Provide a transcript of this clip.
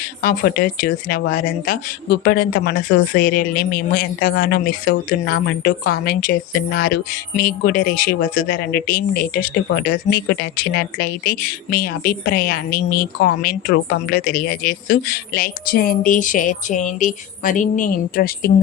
ఆ ఫొటోస్ చూసిన వారంతా గుప్పెడంత మనసు సీరియల్ని మేము ఎంతగానో మిస్ అవుతున్నామంటూ కామెంట్ చేస్తున్నారు. మీకు కూడా రిషి వసుధ and team latest photos మీకు నచ్చినట్లయితే మీ అభిప్రాయాన్ని మీ కామెంట్ రూపంలో తెలియజేస్తూ లైక్ చేయండి, షేర్ చేయండి. మరిన్ని ఇంట్రెస్టింగ్.